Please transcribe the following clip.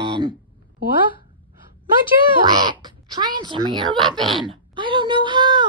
What? My gem! Quick! Try and summon your weapon! I don't know how.